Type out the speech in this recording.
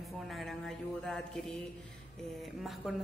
Fue una gran ayuda, adquirí más conocimiento.